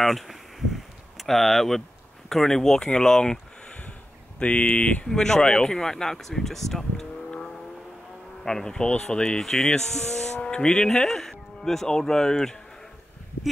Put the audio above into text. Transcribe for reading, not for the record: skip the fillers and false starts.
We're currently walking along the We're not trail. Walking right now because we've just stopped. Round of applause for the genius comedian here. This old road.